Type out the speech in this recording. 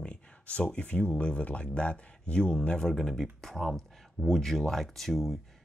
Me. So if you live it like that, you're never going to be prompt, would you like to?